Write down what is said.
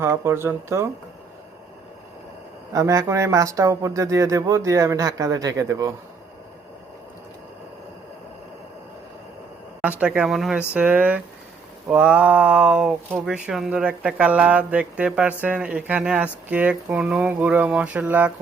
হওয়া পর্যন্ত। আমি এখন এই মাছটা উপর দিয়ে দিয়ে দেবো, দিয়ে আমি ঢাকনা দিয়ে ঢেকে দেবো। মাছটা কেমন হয়েছে? ওয়াও, খুবই সুন্দর একটা কালার দেখতে পারছেন। এখানে আজকে কোনো গুঁড়ো মশলা,